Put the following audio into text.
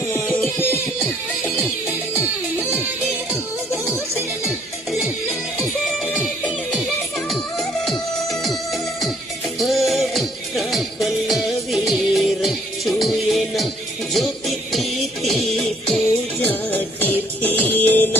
ಪವಿತ್ರ Pallavi ರಚ್ಚುಯೇನ, ಜ್ಯೋತಿ ಪ್ರೀತಿ ಪೂಜಾ ಕೀರ್ತಿಯೇನ.